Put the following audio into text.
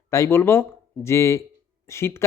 তাই বলবো যে শীতকাল।